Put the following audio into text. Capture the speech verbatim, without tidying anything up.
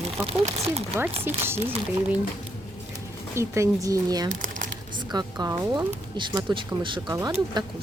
В упаковці двадцять шість гривень. І тандінія з какао і шматочками шоколаду також.